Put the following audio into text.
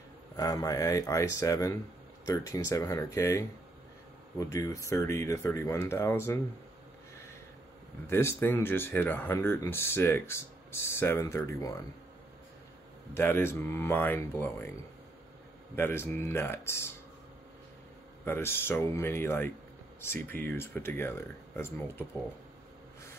My i7 13700K will do 30 to 31,000. This thing just hit 106,731. That is mind-blowing. That is nuts. That is so many like CPUs put together. That's multiple.